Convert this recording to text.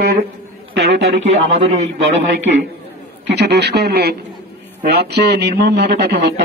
13 তারিখে আমাদের এই বড় ভাইকে কিছু দুষ্কর লোক রাত্রে নির্মমভাবে তাকে হত্যা।